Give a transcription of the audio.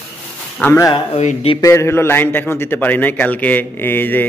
আমরা ওই ডিপের হলো লাইনটা এখনো দিতে পারি নাই। কালকে এই যে।